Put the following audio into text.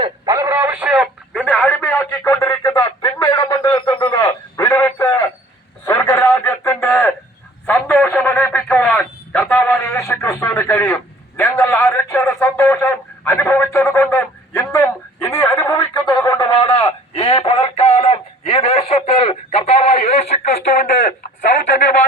പല പ്രാവശ്യം നിന്നെ അടിമയാക്കിക്കൊണ്ടിരിക്കുന്ന തിന്മയുടെ മണ്ഡലത്തിൽ നിന്ന് വിടുവിച്ച് സ്വർഗരാജ്യത്തിന്റെ സന്തോഷം അനുഭവിക്കുവാൻ കർത്താവായ യേശു ക്രിസ്തുവിന് കഴിയും. ഞങ്ങൾ ആ രക്ഷയുടെ സന്തോഷം അനുഭവിച്ചത് കൊണ്ടും ഇന്നും ഇനി അനുഭവിക്കുന്നത് കൊണ്ടുമാണ് ഈ പകൽക്കാലം ഈ ദേശത്തിൽ കർത്താവായ യേശു ക്രിസ്തുവിന്റെ സൗജന്യമായ.